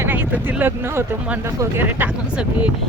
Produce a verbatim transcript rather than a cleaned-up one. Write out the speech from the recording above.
नाही, इथं ते लग्न होतं, मंडप वगैरे टाकून सगळी.